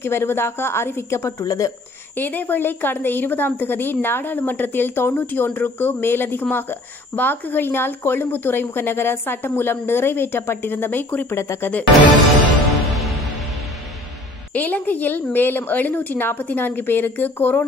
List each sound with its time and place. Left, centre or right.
0.0 s a woman's voice: left
1.2 s speech: left
2.1 s speech: left
11.3 s a woman's voice: left
14.5 s speech: left